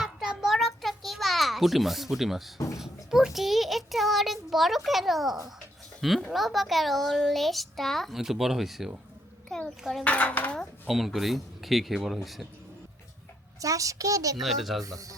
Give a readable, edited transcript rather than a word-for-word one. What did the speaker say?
একটা বড় একটা কি মাছ? পুঁটি মাছ, পুঁটি মাছ। পুঁটি। এটা অনেক বড় কেন? হুম? লম্বা কেন লেজটা? ওই তো বড় হয়েছে ও। কেমন করে বড়? অমন করেই খেয়ে খেয়ে বড় হয়েছে। চাষ খেয়ে দেখো। না, এটা ঝাঁজ না।